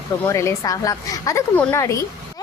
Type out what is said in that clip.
Promo release ஆகலாம். அதுக்கு முன்னாடி.